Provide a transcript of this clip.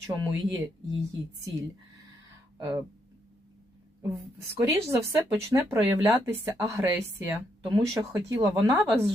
Чому є її ціль. Скоріш за все, почне проявлятися агресія, тому що хотіла вона вас.